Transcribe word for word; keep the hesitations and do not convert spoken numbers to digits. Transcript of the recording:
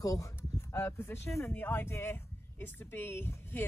Uh, position, and the idea is to be here.